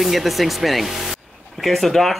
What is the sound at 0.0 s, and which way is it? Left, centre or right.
Speech, centre.